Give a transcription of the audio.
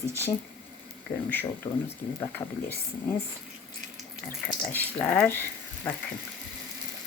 İçin görmüş olduğunuz gibi bakabilirsiniz. Arkadaşlar, bakın.